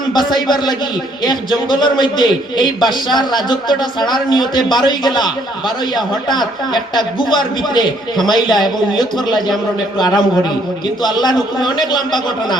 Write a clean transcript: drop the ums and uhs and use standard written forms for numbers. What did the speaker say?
বাঁচাইবার লাগি এক জঙ্গলের মধ্যে এই বাদশার রাজত্বটা ছাড়ার নিয়তে বারোই গেলা। বারোইয়া হঠাৎ একটা গুহার ভিতরে হামাইলা এবং নিয়ত করলা যে আমরা একটু আরাম করি। কিন্তু আল্লাহর হুকুমে অনেক লম্বা ঘটনা।